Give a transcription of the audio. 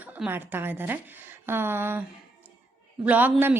ಮಾಡ್ತಾ ಇದ್ದಾರೆ. ವ್ಲಾಗ್ನ.